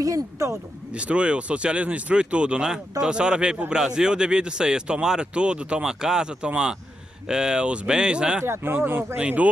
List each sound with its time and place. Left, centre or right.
0.0 s speech: right
0.9 s speech: centre
8.5 s speech: right
9.2 s speech: centre